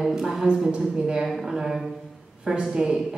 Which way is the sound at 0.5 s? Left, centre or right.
Centre.